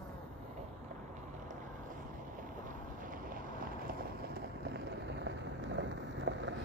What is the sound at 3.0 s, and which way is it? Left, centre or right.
Boat, right.